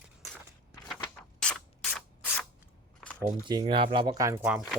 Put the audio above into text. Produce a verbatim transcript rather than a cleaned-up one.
คมจริงนะครับ รับประกันความคม